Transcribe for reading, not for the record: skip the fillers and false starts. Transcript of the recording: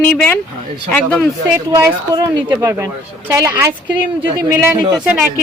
নিবেন, একদম set wise করেও নিতে পারবেন। চাইলে আইসক্রিম যদি মিলায় নিতে চান একই।